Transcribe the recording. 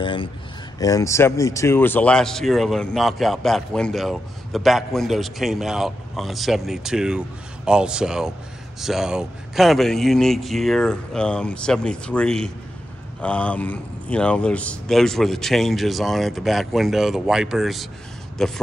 And 72 was the last year of a knockout back window. The back windows came out on 72 also. So kind of a unique year, 73. You know, those were the changes on it, the back window, the wipers, the